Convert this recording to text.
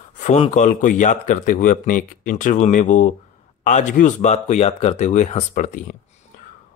Phone call को याद करते हुए अपने एक इंटरव्यू में वो आज भी उस बात को याद करते हुए हंस पड़ती हैं।